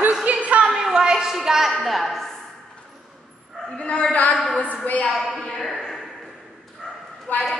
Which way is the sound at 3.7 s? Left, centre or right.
Left.